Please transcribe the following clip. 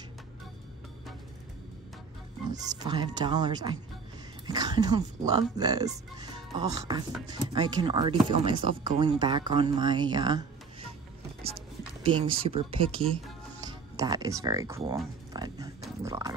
Well, it's $5. I kind of love this. Oh, I can already feel myself going back on my being super picky. That is very cool, but a little out of